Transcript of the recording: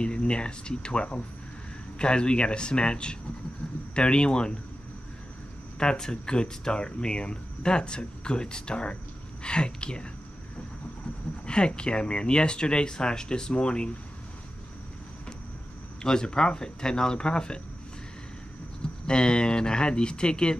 Nasty 12. Guys, we got a smatch. 31. That's a good start, man. That's a good start. Heck yeah. Heck yeah, man. Yesterday slash this morning was a profit, $10 profit. And I had these ticket.